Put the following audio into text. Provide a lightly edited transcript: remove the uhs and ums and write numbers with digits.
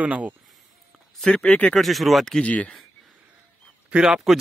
ना हो, सिर्फ 1 एकड़ से शुरुआत कीजिए, फिर आपको।